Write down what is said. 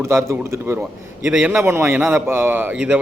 அறுத்து கொடுத்துட்டு போயிடுவோம். இதை என்ன பண்ணுவாங்கன்னா, இதை.